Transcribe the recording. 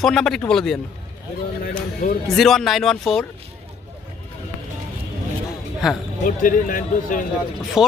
Phone নাম্বারটা একটু বলে দিন। 01914। 01914, হ্যাঁ। 439270। 4।